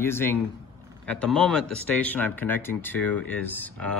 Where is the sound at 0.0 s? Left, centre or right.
Centre.